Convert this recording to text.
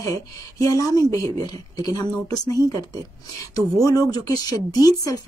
है, ये alarming behaviour है, लेकिन हम नोटिस नहीं करते। तो वो लोग जो कि शदीद सेल्फ